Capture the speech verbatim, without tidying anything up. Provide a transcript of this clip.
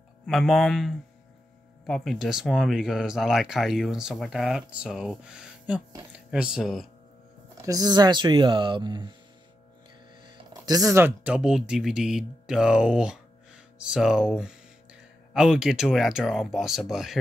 My mom bought me this one because I like Caillou and stuff like that. So, yeah, here's a. This is actually um. This is a double D V D though, so I will get to it after I unbox it. But here.